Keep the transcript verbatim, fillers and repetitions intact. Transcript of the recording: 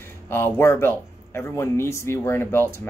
Uh, wear a belt. Everyone needs to be wearing a belt to